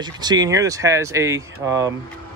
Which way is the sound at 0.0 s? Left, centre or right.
Centre.